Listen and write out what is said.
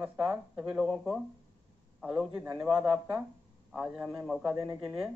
नमस्कार सभी लोगों को। आलोक जी धन्यवाद आपका आज हमें मौका देने के लिए।